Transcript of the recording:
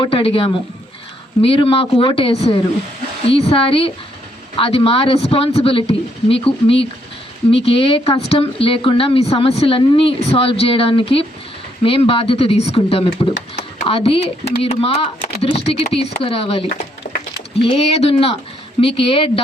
Vote అడిగాము, మీరు మాకు ఓటు వేసారు. ఈసారి అది మా రెస్పాన్సిబిలిటీ. మీకు ఏ కష్టం లేకుండా మీ సమస్యలన్నీ సాల్వ్ చేయడానికి మేము బాధ్యత తీసుకుంటాం. ఇప్పుడు అది మీరు మా దృష్టికి తీసుకురావాలి. ఏదున్నా మీకు ఏ.